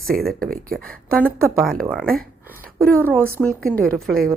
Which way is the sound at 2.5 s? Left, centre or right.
Right.